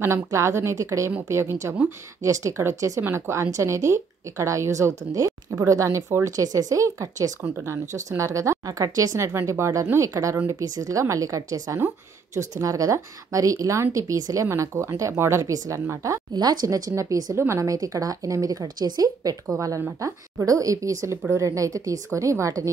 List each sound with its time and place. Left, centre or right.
0.0 s speech: right
16.3 s speech: right
19.5 s speech: right